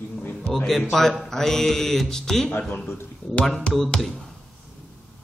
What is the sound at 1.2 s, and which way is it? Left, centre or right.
Mantra, centre.